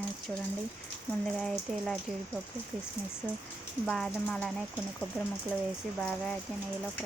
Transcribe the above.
చూడండి, ముందుగా అయితే ఇలా జీడిపప్పు, కిస్మిస్, బాదం అలానే కొన్ని కొబ్బరి ముక్కలు వేసి బాగా అయితే నెయ్యిలో ఫ్రై.